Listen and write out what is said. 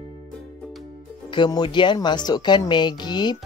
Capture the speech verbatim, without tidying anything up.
Kemudian masukkan Maggi.